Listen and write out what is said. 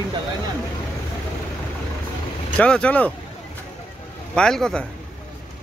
চলো চলো, পায়েল কোথায়?